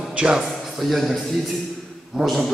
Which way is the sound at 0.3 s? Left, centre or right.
Centre.